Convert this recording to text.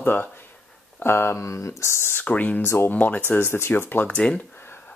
Other screens or monitors that you have plugged in.